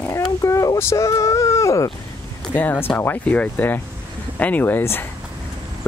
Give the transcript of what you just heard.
Damn, girl, what's up? Damn, that's my wifey right there. Anyways.